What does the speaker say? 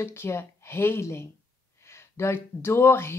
Stukje heling. Dat door